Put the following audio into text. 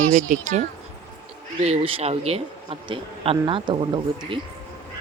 ನೈವೇದ್ಯಕ್ಕೆ ಬೇವು, ಶಾವಿಗೆ ಮತ್ತು ಅನ್ನ ತೊಗೊಂಡೋಗಿದ್ವಿ.